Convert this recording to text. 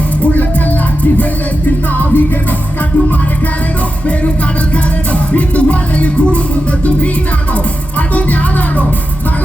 ഉള്ള കല്ലാറ്റി വെള്ളത്തിൽ നാവികനോ കാട്ടുമരക്കാരനോ വെറും കടൽക്കാരനോ? ഇന്ന് വലയിൽ കുടുങ്ങുന്നത് മീനാണോ അതോ ഞാനാണോ?